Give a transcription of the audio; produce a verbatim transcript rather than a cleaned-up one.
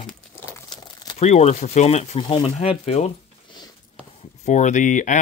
Pre-order fulfillment from Holman Hadfield for the